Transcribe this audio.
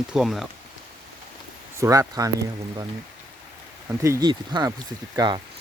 ท่วมแล้ว สุราษฎร์ธานีครับผมตอนนี้ วันที่ 25 พฤศจิกา